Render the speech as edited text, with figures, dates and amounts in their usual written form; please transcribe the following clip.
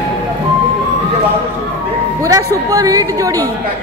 ପୁରା super hit ଯୋଡ଼ି।